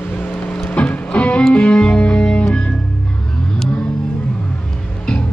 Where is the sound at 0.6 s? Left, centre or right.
Left.